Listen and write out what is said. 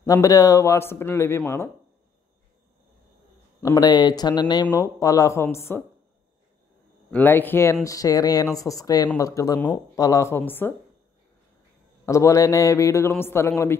Number വാട്സപ്പിൽ ലഭ്യമാണ്. നമ്മുടെ channel name Pala Homes. Like ചെയ്യാനും ഷെയർ ചെയ്യാനും സബ്സ്ക്രൈബ് ചെയ്യാനും മറക്കരുത്. പാലാ ഹോംസ്. അതുപോലെ തന്നെ വീടുകളും സ്ഥലങ്ങളും.